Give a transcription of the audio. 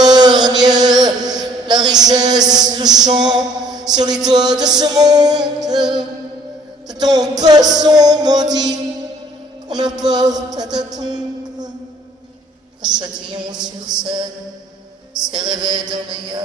La richesse, le chant sur les toits de ce monde, de ton passant maudit qu'on apporte à ta tombe. À Châtillon-sur-Seine, c'est rêver d'un meilleur.